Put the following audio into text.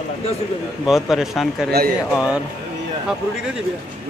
बहुत परेशान कर रही थी। और हाँ, फ्रूटी दे दी भैया।